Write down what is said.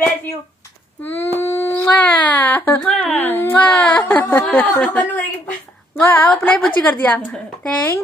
Bless you. अपना ही पुच्ची कर दिया। Thank.